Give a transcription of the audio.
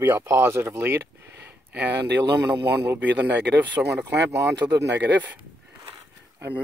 Be a positive lead, and the aluminum one will be the negative. So I'm going to clamp on to the negative. I'm